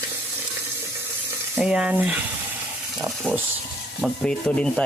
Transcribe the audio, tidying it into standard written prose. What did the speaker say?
Ayan. Tapos, magprito din tayo.